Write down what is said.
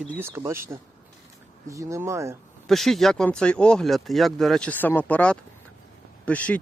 Підвіска, бачите, її немає. Пишіть, як вам цей огляд, як, до речі, сам апарат. Пишіть.